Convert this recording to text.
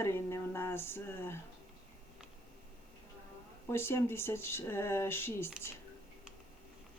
Мандарини у нас по 76.